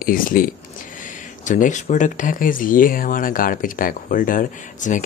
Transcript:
Easily. जो next product है guys ये है हमारा garbage bag holder, जिसमें।